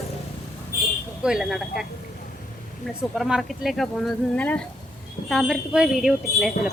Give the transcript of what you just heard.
സുഖമില്ല നടക്കാൻ. നമ്മൾ സൂപ്പർ മാർക്കറ്റിലേക്കാണ് പോകുന്നത്. ഇന്നലെ താമ്പരത്ത് പോയ വീഡിയോ ഇട്ടിട്ടുണ്ടായിരുന്നല്ലോ.